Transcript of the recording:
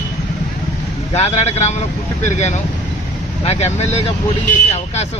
గాదరాడ గ్రామంలో పుట్టి పెరిగాను. నాకు ఎమ్మెల్యేగా పోటీ చేసే అవకాశం.